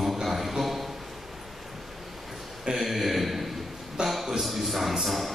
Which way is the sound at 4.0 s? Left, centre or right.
Right.